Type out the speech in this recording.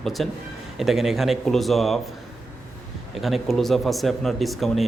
বুঝছেন? এই দেখেন এখানে ক্লোজ অফ, এখানে ক্লোজ অফ আছে আপনার ডিসকাউন্টে।